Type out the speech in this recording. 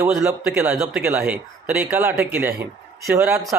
ऐवज जप्त केला आहे, तर एकाला अटक केली आहे. शहरात.